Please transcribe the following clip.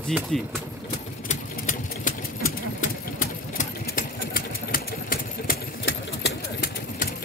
GT。